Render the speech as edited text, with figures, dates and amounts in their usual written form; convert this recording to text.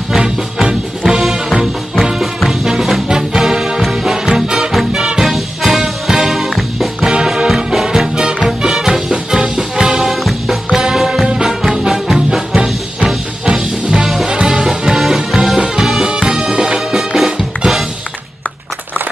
(no speech)